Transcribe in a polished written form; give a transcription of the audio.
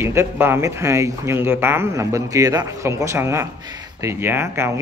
Diện tích 3m2 nhân 8 nằm bên kia đó, không có sân á, thì giá cao.